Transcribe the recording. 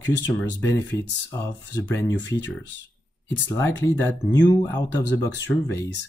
Customers benefits of the brand new features. It's likely that new out-of-the-box surveys